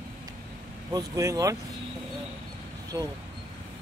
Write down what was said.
What's going on? So.